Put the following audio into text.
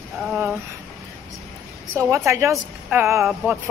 So what I just bought.